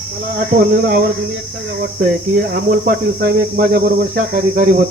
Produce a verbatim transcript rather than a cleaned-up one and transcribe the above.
मला आठवण आवर्जून एक सांगा वाटतंय की अमोल पाटील साहेब एक माझ्याबरोबर शाखाधिकारी होते.